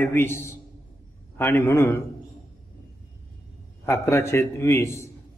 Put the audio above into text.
20 आणि म्हणून 11/20.